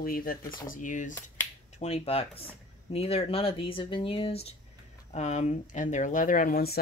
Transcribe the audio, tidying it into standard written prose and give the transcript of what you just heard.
Believe that this was used. 20 bucks. None of these have been used. And they're leather on one side.